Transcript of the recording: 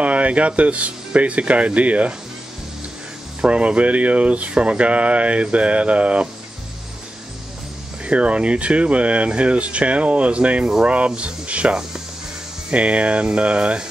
I got this basic idea from a videos from a guy that here on YouTube, and his channel is named Rob's Shop, and